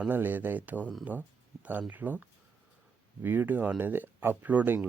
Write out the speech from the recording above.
Channel ఏదైతే ఉందో దాంట్లో వీడియో అనేది అప్లోడింగ్.